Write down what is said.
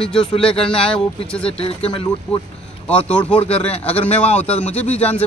जो सुलह करने आए वो पीछे से ठेके में लूटपुट और तोड़फोड़ कर रहे हैं। अगर मैं वहाँ होता तो मुझे भी जान से।